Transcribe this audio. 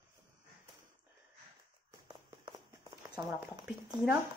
Facciamo la pappettina.